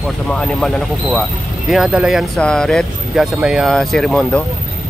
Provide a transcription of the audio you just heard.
Or sa mga animal na nakukuha, dinadala yan sa red, dyan sa may Serimondo.